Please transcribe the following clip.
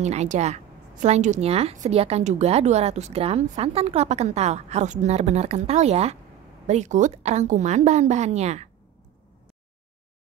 Aja. Selanjutnya, sediakan juga 200 gram santan kelapa kental. Harus benar-benar kental ya. Berikut rangkuman bahan-bahannya.